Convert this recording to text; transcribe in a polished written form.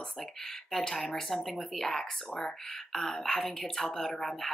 Like bedtime or something with the ex, or having kids help out around the house.